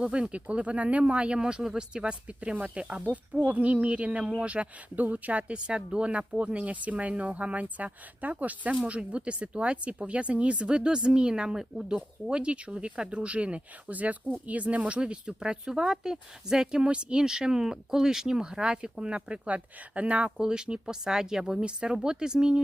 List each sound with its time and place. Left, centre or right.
0.0 s speech: centre